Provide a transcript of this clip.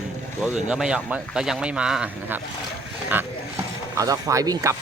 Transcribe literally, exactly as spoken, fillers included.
ตัวอื่นก็ไม่ยอมก็ยังไม่มานะครับ อ่ะ เอาตะควายวิ่งกลับ